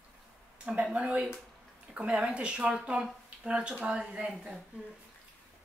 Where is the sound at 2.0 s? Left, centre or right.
Centre.